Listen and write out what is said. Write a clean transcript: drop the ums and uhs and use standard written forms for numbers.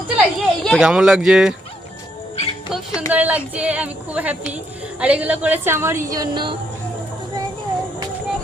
তো কেমন লাগছে? খুব সুন্দর লাগছে, আমি খুব হ্যাপি। আর এগুলো করেছে আমারই জন্য।